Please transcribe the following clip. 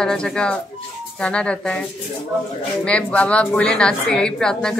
सारा जगह जाना रहता है। मैं बाबा भोलेनाथ से यही प्रार्थना।